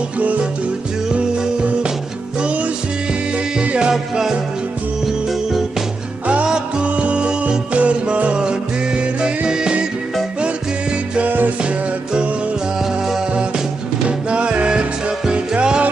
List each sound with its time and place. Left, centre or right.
1.4 s music: right
3.9 s music: centre
6.4 s music: right
11.2 s music: right
14.0 s music: right